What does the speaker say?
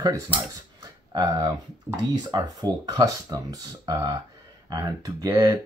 Curtis Knives. These are full customs, and to get